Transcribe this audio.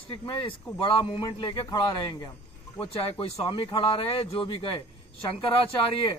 District में इसको बड़ा मूवमेंट लेके खड़ा रहेंगे हम, वो चाहे कोई स्वामी खड़ा रहे, जो भी कहे। शंकराचार्य।